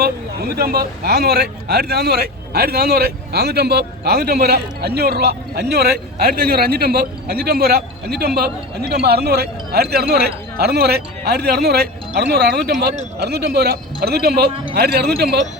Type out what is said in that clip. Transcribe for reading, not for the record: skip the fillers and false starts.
350, 400, 1400, 1400, 450, 450 രൂപ, 500 രൂപ, 500, 1500, 550, 550 രൂപ, 550, 550, 600, 1600, 600, 1600, 600, 650, 650 രൂപ, 650, 1650.